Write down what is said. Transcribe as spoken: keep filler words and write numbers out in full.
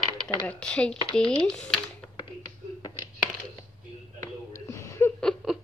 Gonna take these.